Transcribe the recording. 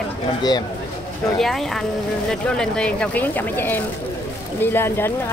Năm chị em. Cô giáo anh lên có lên tiền tàu kiến cho mấy chị em đi lên đến.